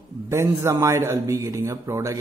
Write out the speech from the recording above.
Benzamide, I'll be getting a product.